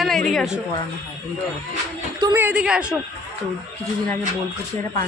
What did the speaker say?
না, এদিকে আসো। পড়ানো হয় এই। তুমি এদিকে আসো। তো কিছুদিন আগে বোলপুর থেকে একটা।